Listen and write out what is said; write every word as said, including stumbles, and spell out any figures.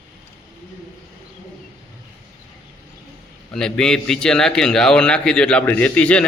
અને બે નીચે નાખીને ગાવર નાખી દો એટલે આપણી રેતી છે ને.